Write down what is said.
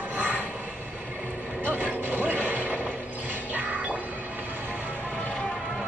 これ。